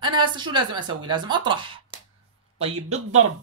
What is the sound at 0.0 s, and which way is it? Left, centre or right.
Speech, centre.